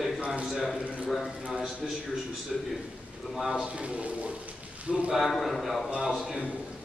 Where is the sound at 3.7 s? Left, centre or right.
Right.